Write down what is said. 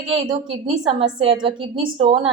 ಇದು ಕಿಡ್ನಿ ಸಮಸ್ಯೆ ಅಥವಾ ಕಿಡ್ನಿ ಸ್ಟೋನ್.